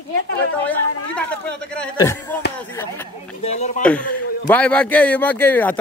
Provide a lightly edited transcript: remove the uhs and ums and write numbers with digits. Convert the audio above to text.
Quítate pues, no te creas, este maribón, me decía. Del hermano, le digo yo. Va, va Kevin, va Kevin. Hasta